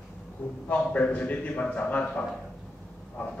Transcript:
คุณต้องเป็นชนิดที่มันสามารถปรับ